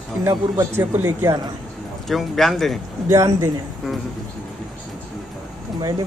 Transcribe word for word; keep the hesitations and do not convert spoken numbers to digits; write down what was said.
किन्नापुर बच्चे को लेके आना। क्यों, बयान देने? बयान देने। हम्म। तो मैंने।